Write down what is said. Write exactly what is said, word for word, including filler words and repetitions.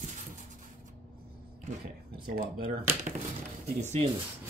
Okay, that's a lot better. You can see in the